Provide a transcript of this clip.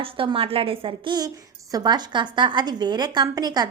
తో మాట్లాడేసరికి సుభాష్ కాస్త అది వేరే కంపెనీ కదా.